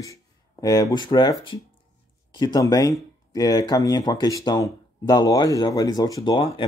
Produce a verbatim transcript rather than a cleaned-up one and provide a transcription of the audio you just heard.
É, Bushcraft, que também é, caminha com a questão da loja Javalis Outdoor. É.